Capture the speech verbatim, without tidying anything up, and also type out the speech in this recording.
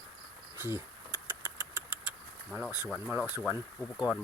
พี่ มาเลาะสวนมาเลาะสวนอุปกรณ์